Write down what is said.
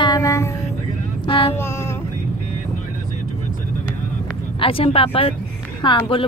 हाँ। अच्छा हम पापा, हाँ बोलो।